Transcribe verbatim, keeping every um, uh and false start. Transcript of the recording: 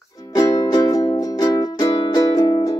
(no speech)